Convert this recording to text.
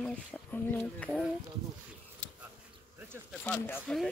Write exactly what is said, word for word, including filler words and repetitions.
Să mănâncă. Samsung.